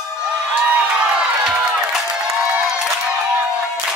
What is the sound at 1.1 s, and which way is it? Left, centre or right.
Crowd, centre.